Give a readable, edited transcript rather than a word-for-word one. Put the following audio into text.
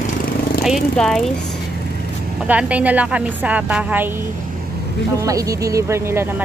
Ayun guys, mag-aantay na lang kami sa bahay ng maidi-deliver nila na.